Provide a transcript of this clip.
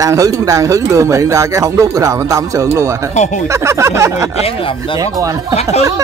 Đang hứng đưa miệng ra cái không đút rồi anh Tâm sượng luôn à. Ôi, chén làm chén của anh.